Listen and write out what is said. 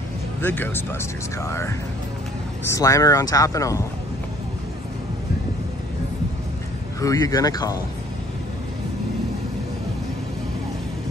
The Ghostbusters car. Slimer on top and all. Who you gonna call?